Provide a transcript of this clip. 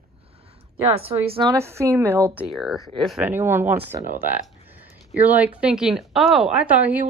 Yeah, so he's not a female deer, if anyone wants to know that. You're like thinking, oh, I thought he